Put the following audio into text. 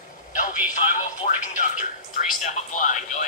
LV-504 to conductor. Three-step apply. Go